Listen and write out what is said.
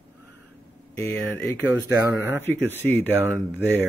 And it goes down, and I don't know if you can see down there.